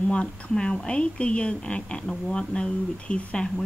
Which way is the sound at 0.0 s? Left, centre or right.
Left.